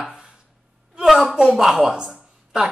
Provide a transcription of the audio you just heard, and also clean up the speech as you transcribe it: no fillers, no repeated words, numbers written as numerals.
A bomba rosa. Tá.